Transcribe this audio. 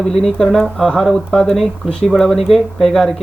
ವಿಲೀನೀಕರಣ, ಆಹಾರ ಉತ್ಪಾದನೆ, ಕೃಷಿ ಬೆಳವಣಿಗೆ, ಕೈಗಾರಿಕೆ.